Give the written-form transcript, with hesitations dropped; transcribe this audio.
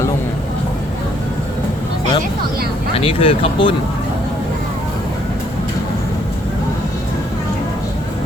ลง ใส่ได้สองอย่าง อันนี้คือข้าวปุ้น